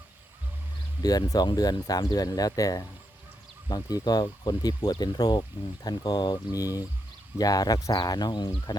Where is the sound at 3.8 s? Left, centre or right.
Left.